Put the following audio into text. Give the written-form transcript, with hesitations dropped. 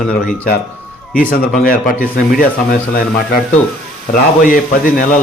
నిర్వహించారు. ఈ సందర్భంగా ఏర్పాటు చేసిన మీడియా సమావేశంలో ఆయన మాట్లాడుతూ రాబోయే 10 నెలల.